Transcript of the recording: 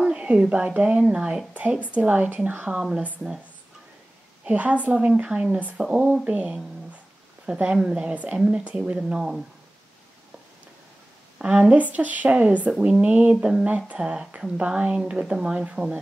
Who by day and night takes delight in harmlessness, who has loving kindness for all beings, for them there is enmity with none. And this just shows that we need the metta combined with the mindfulness.